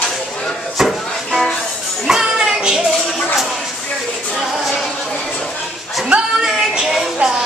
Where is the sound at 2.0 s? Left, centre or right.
Centre.